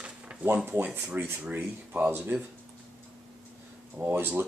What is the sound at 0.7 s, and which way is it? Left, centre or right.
Speech, right.